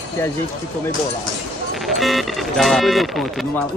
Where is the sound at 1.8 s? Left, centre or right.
Centre.